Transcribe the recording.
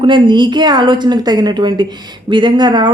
నీకే ఆలోచనకు తగినటువంటి విధంగా రావడం.